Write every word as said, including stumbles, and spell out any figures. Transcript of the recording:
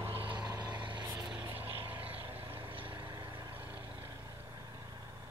(no speech)